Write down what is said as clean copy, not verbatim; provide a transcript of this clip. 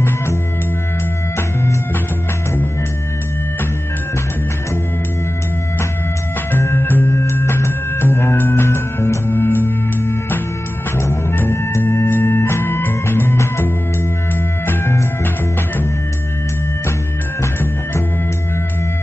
(no speech)